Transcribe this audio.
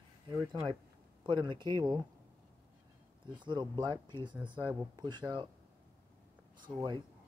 Every time I put in the cable, this little black piece inside will push out. So I